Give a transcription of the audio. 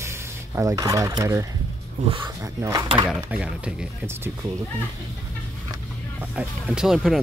I like the black better. Oof, no, I gotta take it. It's too cool looking. Until I put it on.